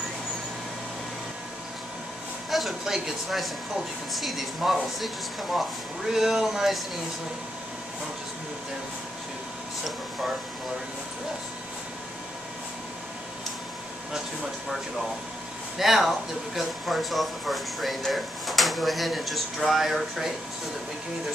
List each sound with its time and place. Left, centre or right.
2.5 s speech: centre
15.8 s speech: centre